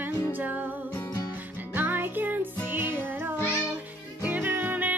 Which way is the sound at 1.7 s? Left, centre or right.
Right.